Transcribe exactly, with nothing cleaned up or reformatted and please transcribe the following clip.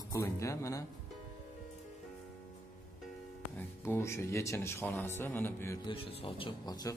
Qilingan mana. Bu o'sha yechinish xonasi, mana bu yerda o'sha sochiq, pochiq.